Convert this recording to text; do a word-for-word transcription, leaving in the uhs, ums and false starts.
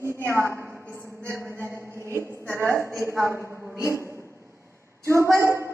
વાંકડી કે સુંદર મજાની એક સરસ દેખાવડી ઘોડી હતી. જો ભાઈ.